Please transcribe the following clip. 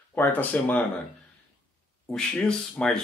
Quarta semana, o X mais